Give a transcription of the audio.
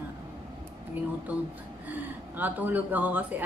Ginutom. Nakatulog ako kasi.